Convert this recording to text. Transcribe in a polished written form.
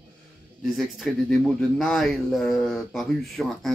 Des extraits des démos de Nile parus sur un